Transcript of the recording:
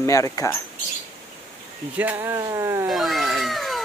America. Yan!